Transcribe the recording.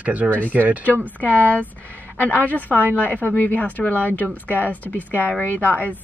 Scares are really good. Jump scares. And I just find like if a movie has to rely on jump scares to be scary, that is